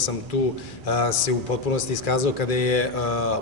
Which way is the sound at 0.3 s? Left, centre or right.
Left.